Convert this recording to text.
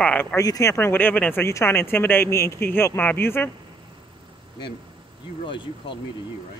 Are you tampering with evidence? Are you trying to intimidate me and help my abuser? Ma'am, you realize you called me to you, right?